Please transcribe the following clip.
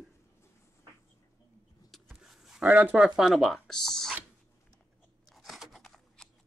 All right, on to our final box.